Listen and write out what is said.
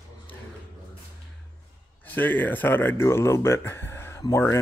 See, I thought I'd do a little bit more.